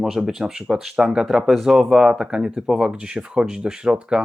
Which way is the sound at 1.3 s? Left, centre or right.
Centre.